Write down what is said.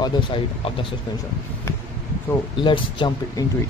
Other side of the suspension. So let's jump into it.